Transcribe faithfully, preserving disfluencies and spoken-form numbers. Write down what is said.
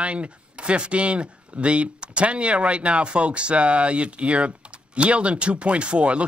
nine fifteen. The ten-year right now, folks, uh, you, you're yielding two point four. It looks